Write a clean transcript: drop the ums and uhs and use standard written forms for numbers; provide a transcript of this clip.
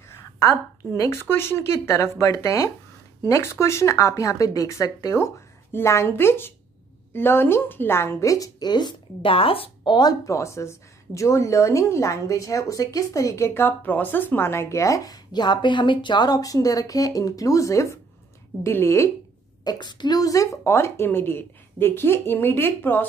अब next question की तरफ बढ़ते हैं। नेक्स्ट क्वेश्चन आप यहाँ पे देख सकते हो, language learning language is dash all process. जो लर्निंग लैंग्वेज है उसे किस तरीके का प्रोसेस माना गया है। यहाँ पे हमें चार ऑप्शन दे रखे हैं, inclusive, delayed, exclusive और इमीडिएट। देखिए इमीडिएट प्रोसेस।